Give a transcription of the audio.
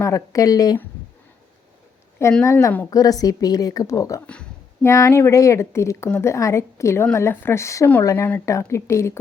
മറക്കല്ലേ. എന്നാൽ നമുക്ക് റെസിപ്പിയിലേക്ക് പോകാം. ഞാനിവിടെ എടുത്തിരിക്കുന്നത് 1/2 കിലോ നല്ല ഫ്രഷ് മുള്ളനാണ് കേട്ടോ കിട്ടിയിരിക്കുന്നത്.